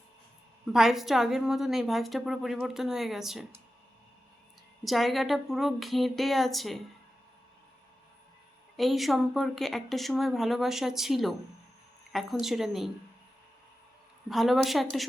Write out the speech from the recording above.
ভাইবসটা আগের মতো নেই, ভাইবসটা পুরো পরিবর্তন হয়ে গেছে, জায়গাটা পুরো ঘেঁটে আছে। এই সম্পর্কে একটা সময় ভালোবাসা ছিল, এখন সেটা নেই। ভালোবাসা একটা।